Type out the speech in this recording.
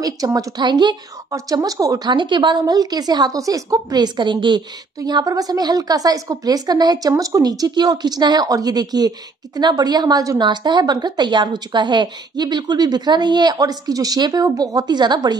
एक चम्मच उठाएंगे और चम्मच को उठाने के बाद हम हल्के से हाथों से इसको प्रेस करेंगे। तो यहाँ पर बस हमें हल्का सा इसको प्रेस करना है, चम्मच को नीचे की ओर खींचना है और ये देखिए कितना बढ़िया हमारा जो नाश्ता है बनकर तैयार हो चुका है। ये बिल्कुल भी बिखरा नहीं है और इसकी जो शेप है वो बहुत ही ज्यादा बढ़िया।